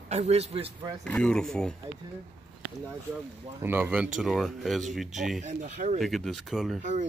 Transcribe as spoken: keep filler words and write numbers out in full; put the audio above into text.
Beautiful. Un Aventador S V G. Look at this color.